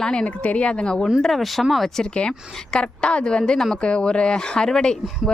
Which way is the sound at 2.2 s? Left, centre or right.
Centre.